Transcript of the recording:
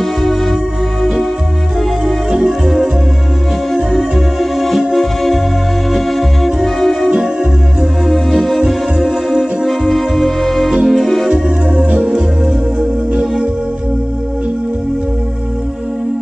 (no speech)